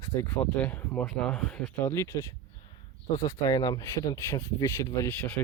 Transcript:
Z tej kwoty można jeszcze odliczyć. To zostaje nam 7226.